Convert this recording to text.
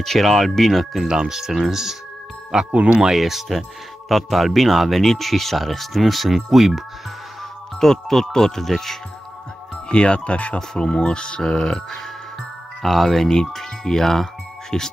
Deci era albină când am strâns, acum nu mai este. Toată albina a venit și s-a restrâns în cuib. Tot, tot, tot. Deci, iată așa frumos a venit ea și.